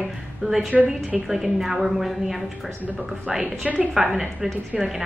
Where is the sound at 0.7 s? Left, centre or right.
Right.